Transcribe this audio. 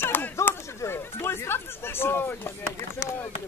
Zobacz, co się dzieje. Bo jest już. Spokojnie, nie.